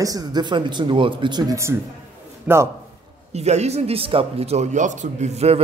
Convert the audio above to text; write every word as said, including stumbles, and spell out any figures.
You see the difference between the what? Between the two. Now, if you are using this calculator, you have to be very,